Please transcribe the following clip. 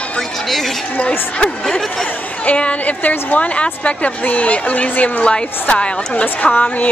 Freaky dude. Nice. And if there's one aspect of the Elysium lifestyle from this commune